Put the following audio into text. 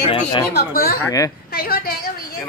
สีนี่บ่เปื้อง ไข่หัวแดงก็มี